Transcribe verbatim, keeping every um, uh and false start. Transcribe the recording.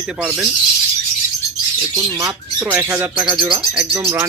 নিতে পারবেন। এখন মাত্র এক হাজার টাকা জোড়া, একদম।